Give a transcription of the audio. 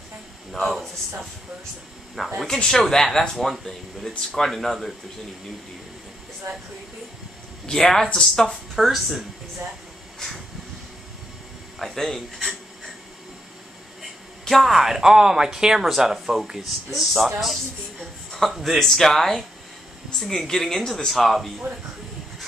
No. Oh, it's a stuffed person. No, we can show that. That's one thing, but it's quite another if there's any nudity or anything. Is that creepy? Yeah, it's a stuffed person. Exactly. I think. God, oh, my camera's out of focus. This sucks. People? This guy? I was thinking of getting into this hobby. What a creep.